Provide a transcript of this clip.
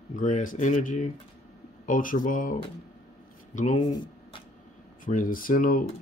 Grass Energy, Ultra Ball, Gloom, Friends and Sinnoh.